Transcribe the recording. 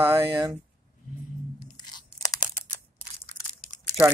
Trying.